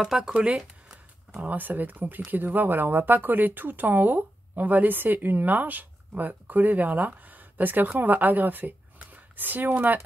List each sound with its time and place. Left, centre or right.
0.0 s speech: centre
1.3 s speech: right